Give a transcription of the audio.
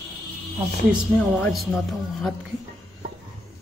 आपको इसमें आवाज़ सुनाता हूँ हाथ की।